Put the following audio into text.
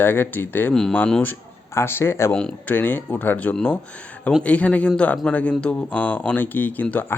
জায়গাটিতে মানুষ আসে এবং ট্রেনে ওঠার জন্য। এবং এইখানে কিন্তু আপনারা কিন্তু অনেকেই কিন্তু।